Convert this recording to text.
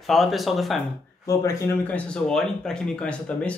Fala, pessoal do Feynman. Bom, para quem não me conhece, eu sou o Oli, para quem me conhece, eu também sou.